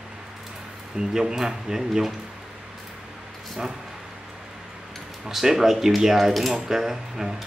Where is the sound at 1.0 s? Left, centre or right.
Centre.